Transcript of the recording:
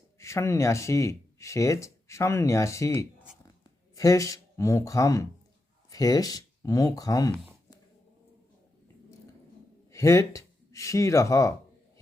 সন্ন্যাসী, সেচ সন্ন্যাসী। Face মুখম, face মুখম। হেট শিরহ।